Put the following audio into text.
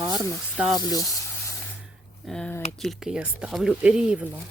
Гарно ставлю, тільки я ставлю рівно.